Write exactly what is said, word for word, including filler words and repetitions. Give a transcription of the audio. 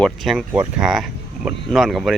วดแข้งปวดขา นอนก็บ่ได้